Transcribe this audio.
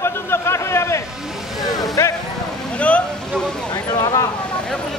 পর্যন্ত কাট হয়ে যাবে। দেখ।